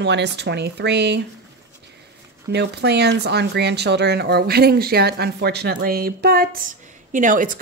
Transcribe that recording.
One is 23. No plans on grandchildren or weddings yet, unfortunately, but you know, it's